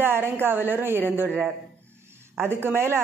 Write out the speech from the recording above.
அறங்காவலரும் இறந்துடுறார். அதுக்கு மேல.